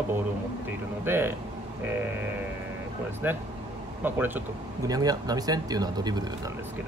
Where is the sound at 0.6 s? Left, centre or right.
Centre.